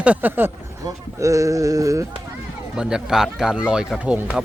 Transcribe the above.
บรรยากาศการลอยกระทงครับ